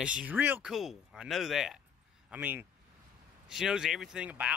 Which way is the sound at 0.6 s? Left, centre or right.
Centre.